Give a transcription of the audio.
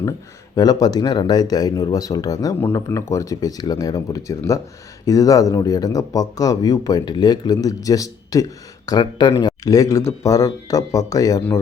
விலை பார்த்தீங்கன்னா 2500 ரூபா சொல்கிறாங்க. முன்ன பின்ன குறைச்சி பேசிக்கலாங்க இடம் பிடிச்சிருந்தா. இதுதான் அதனுடைய இடங்க. பக்கா வியூ பாயிண்ட். லேக்லேருந்து ஜஸ்ட்டு கரெக்டாக நீங்கள் லேக்லேருந்து கரெக்டாக பக்கா 200.